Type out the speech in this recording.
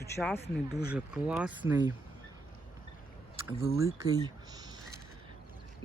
Сучасний, дуже класний, великий.